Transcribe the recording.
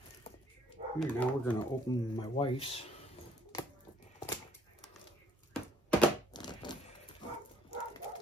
Here, now we're going to open my wife's.